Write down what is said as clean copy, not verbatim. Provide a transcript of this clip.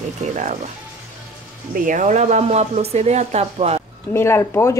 Que quedaba. Bien, ahora vamos a proceder a tapar. Mira el pollo.